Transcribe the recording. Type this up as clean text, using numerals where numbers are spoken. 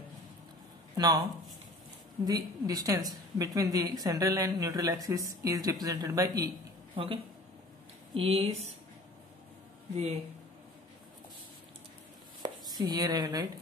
Now the distance between the central and neutral axis is represented by E. Okay, E is the, see here I will write.